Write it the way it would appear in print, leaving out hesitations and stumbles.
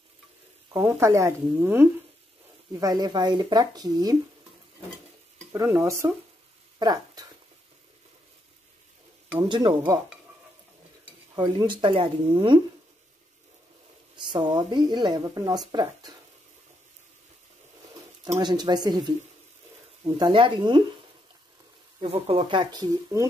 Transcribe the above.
Com o talharim e vai levar ele pra aqui, pro nosso prato. Vamos de novo, ó. Rolinho de talharim, sobe e leva pro nosso prato. Então, a gente vai servir um talharim. Eu vou colocar aqui um